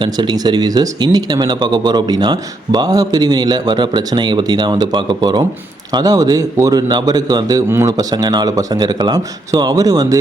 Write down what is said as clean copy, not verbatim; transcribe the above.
Consulting services. இன்றைக்கி நம்ம என்ன பார்க்க போகிறோம் அப்படின்னா, பாக பிரிவினையில் வர்ற பிரச்சனையை பற்றி தான் வந்து பார்க்க போகிறோம். அதாவது ஒரு நபருக்கு வந்து 3 பசங்க 4 பசங்க இருக்கலாம். ஸோ அவர் வந்து